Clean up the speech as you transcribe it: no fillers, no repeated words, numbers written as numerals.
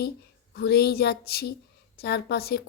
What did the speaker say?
ঘুরেই যাচ্ছি চারপাশে।